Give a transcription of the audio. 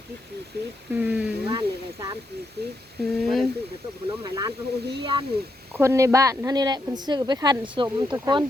40 40 มื้อวานนี่ได้ 30-40 พอได้ซื้อข้าวต้มขนมให้หลานไปโฮงเฮียน คนในบ้านเฮานี่แหละ เพิ่นซื้อไปคั้นส้มทุกคน